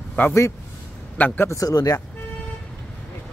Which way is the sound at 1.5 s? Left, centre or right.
Left.